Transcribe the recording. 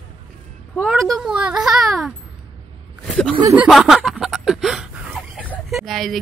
फोड़ दूं मुआ ना। गाइस।